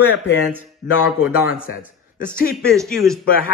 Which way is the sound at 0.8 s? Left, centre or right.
Left.